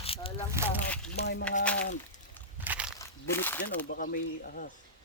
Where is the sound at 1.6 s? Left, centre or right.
Centre.